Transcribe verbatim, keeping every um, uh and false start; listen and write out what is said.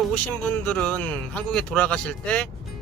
오신 분들은 한국에 돌아가실 때.